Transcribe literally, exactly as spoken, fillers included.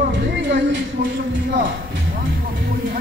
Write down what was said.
レイがいいポジショニングがなんとかここに。